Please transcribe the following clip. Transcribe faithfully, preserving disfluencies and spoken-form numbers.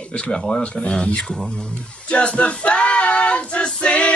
Det skal være højere, skal det ikke? De skulle godt noget. Just a fantasy.